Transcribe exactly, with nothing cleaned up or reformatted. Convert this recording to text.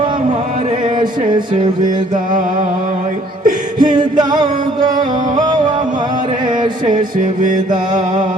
আমারে শেষ বিদায়, দাও গো আমারে শেষ বিদায়।